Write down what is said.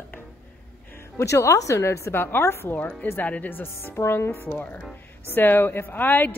What you'll also notice about our floor is that it is a sprung floor. So if I